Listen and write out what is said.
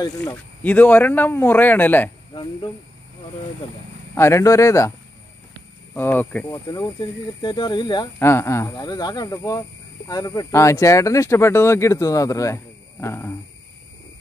ഇത് ഒരെണ്ണം മുറയാണ് അല്ലേ? രണ്ടും. ആ, രണ്ടും ഒരേ ഇതാ. ഓക്കെ. പോത്തിനെ കുറിച്ച് എനിക്ക് കൃത്യമായിട്ട് അറിയില്ല. ആ ആ അതായത് ഇതാ കണ്ടപ്പോ അതിനെ ആ ചേട്ടന് ഇഷ്ടപ്പെട്ടത് നോക്കി എടുത്തു മാത്രല്ലേ? ആ ആ.